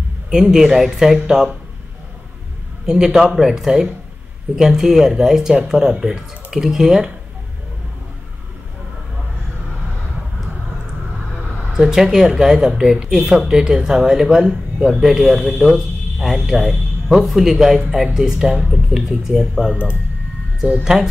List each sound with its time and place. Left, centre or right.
0.3 s speech: centre
2.9 s speech: centre
11.7 s speech: centre
15.5 s speech: right
16.4 s speech: centre
20.8 s speech: centre